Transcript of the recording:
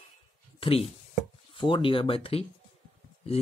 3, 4 divide by 3.